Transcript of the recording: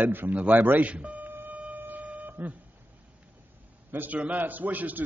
From the vibration. Mr. Matz wishes to